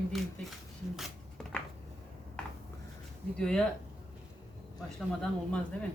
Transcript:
Diyeyim tek şimdi videoya başlamadan olmaz, değil mi?